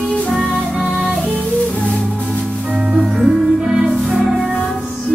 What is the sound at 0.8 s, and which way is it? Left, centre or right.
Music, right.